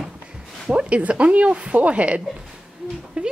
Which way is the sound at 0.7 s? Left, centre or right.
Right.